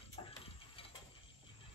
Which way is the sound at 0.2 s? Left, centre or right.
Centre.